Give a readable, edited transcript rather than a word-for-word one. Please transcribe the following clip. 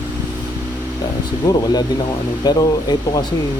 Siguro wala din ako ano. Pero eto kasi.